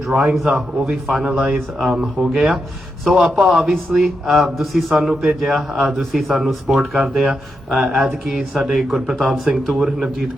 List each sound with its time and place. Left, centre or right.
0.1 s speech: centre